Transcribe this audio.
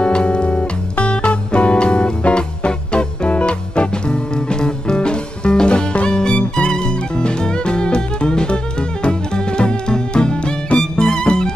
(no speech)